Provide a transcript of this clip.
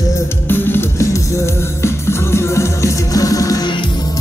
Close your eyes and listen carefully.